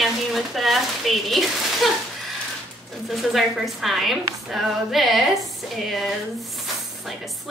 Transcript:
Camping with the baby, since this is our first time. So this is like a